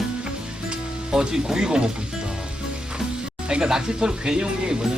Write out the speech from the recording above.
지금 고기 구워 먹고 있어. 아니, 그러니까 낚시터를 괜히 온 게 뭐냐면.